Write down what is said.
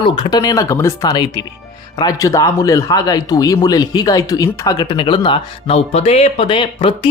ಘಟನೆಯನ್ನ ಗಮನಿಸ್ತಾನೆ ಇದ್ದೀವಿ. ರಾಜ್ಯದ ಆ ಮೂಲೆಯಲ್ಲಿ ಹಾಗಾಯ್ತು, ಈ ಮೂಲೆಯಲ್ಲಿ ಹೀಗಾಯ್ತು, ಇಂಥ ಘಟನೆಗಳನ್ನ ನಾವು ಪದೇ ಪದೇ ಪ್ರತಿ